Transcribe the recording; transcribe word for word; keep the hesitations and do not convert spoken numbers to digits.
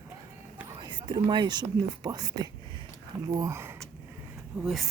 Ой, тримаю, щоб не впасти, бо високо.